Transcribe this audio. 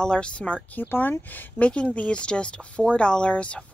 smart coupon, making these just $4.